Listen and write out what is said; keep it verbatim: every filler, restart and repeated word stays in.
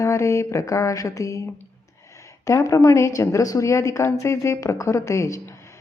धारे प्रकाशती. त्याप्रमाणे चंद्रसूर्यादिकांचे जे प्रखर तेज.